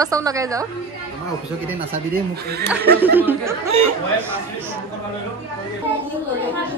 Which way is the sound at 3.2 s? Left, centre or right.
Centre.